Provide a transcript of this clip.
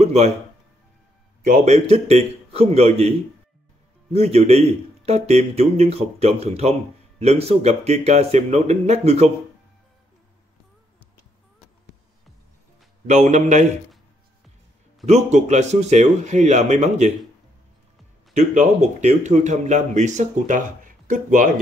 Bên ngoài. Chó béo chết tiệt, không ngờ nhỉ. Ngươi vừa đi, ta tìm chủ nhân học trộm thần thông, lần sau gặp kia ca xem nó đánh nát ngươi không. Đầu năm nay, rốt cuộc là xui xẻo hay là may mắn vậy? Trước đó một tiểu thư tham lam mỹ sắc của ta, kết quả.